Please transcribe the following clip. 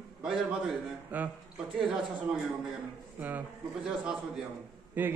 22,000 बात हुई ना। हाँ। 25,600 मांगे बंदे का ना। हाँ। मैं 25,700 दिया हूँ। ये।